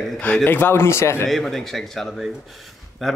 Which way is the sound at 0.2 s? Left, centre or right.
Centre.